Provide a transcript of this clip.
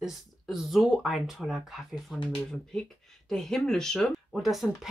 Ist so ein toller Kaffee von Mövenpick. Der himmlische. Und das sind